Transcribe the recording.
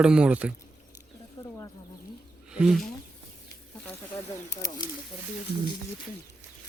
मोडतोय. कडं वाटायला लागली. त्याच्यामुळं सकाळ सकाळ जाऊन करावं म्हणलं, तर दिवसभर येत नाही.